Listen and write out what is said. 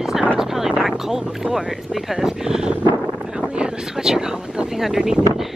It's not was probably that cold before is because I only had a sweatshirt on with nothing underneath it.